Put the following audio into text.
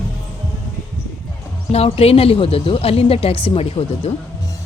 ನಾವು ಟ್ರೈನಲ್ಲಿ ಹೋದದ್ದು, ಅಲ್ಲಿಂದ ಟ್ಯಾಕ್ಸಿ ಮಾಡಿ ಹೋದದ್ದು.